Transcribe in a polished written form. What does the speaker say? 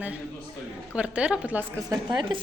Квартира, будь ласка, звертайтеся.